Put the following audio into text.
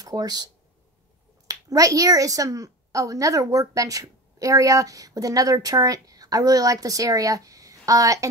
Course. Right here is another workbench area with another turret. I really like this area. And